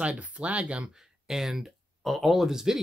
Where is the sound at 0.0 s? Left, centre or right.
Right.